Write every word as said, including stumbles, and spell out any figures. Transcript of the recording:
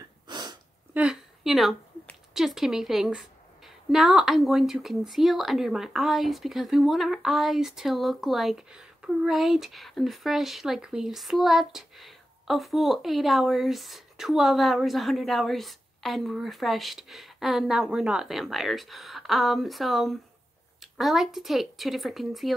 You know, just Kimmy things. Now I'm going to conceal under my eyes because we want our eyes to look like bright and fresh, like we've slept a full eight hours, twelve hours, a hundred hours, and we're refreshed and that we're not vampires. Um, so I like to take two different concealers.